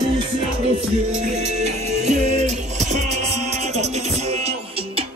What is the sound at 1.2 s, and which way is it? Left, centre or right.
Music, right.